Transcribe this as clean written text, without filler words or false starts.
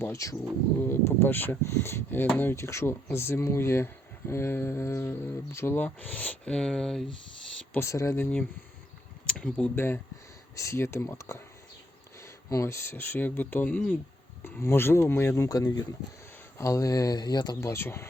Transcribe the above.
Бачу. По-перше, навіть якщо зимує бджола, посередині буде сіяти матка. Ось, що якби то, ну, можливо, моя думка невірна. Але я так бачу.